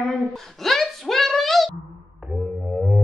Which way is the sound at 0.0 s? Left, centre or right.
Centre.